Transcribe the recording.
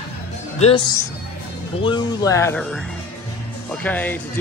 This blue ladder, okay, to do